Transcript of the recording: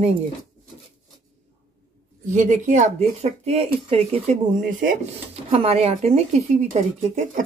ये देखिए, आप देख सकते हैं इस तरीके से भूनने से हमारे आटे में किसी भी तरीके के